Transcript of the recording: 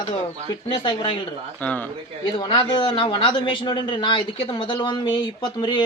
ಅದು ಫಿಟ್ನೆಸ್ ಆಗಿ ಬರಂಗಿಲ್ರಿ. ಇದು ಒಣದು, ನಾ ಒಣದು ಮೇಶ್ ನೋಡೀನ್ರಿ. ನಾ ಇದಕ್ಕಿಂತ ಮೊದಲು ಒಮ್ಮೆ 20 ಮರಿ.